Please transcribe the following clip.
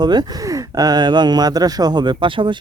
হবে এবং মাদ্রাসা হবে। পাশাপাশি।